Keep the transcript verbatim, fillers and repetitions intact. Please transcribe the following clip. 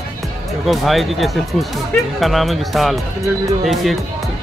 देखो भाई जी कैसे खुश हैं, इनका नाम है विशाल। एक एक।